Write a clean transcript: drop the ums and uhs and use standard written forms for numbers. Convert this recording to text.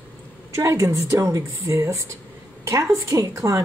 Dragons don't exist. Cows can't climb.